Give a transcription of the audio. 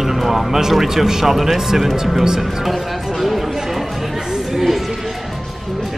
Pinot Noir. Majority of Chardonnay, 70%.